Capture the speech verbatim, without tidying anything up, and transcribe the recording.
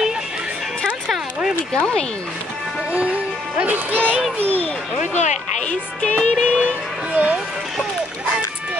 Tonton, where are we going? Where are we skating? We're going ice skating? Yes.